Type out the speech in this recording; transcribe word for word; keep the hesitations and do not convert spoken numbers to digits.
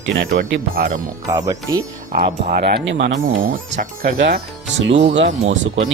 పెట్టినటువంటి భారము. కాబట్టి ఆ భారాన్ని మనము చక్కగా సులువుగా మోసుకొని.